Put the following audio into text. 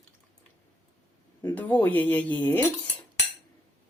Двоє яєць.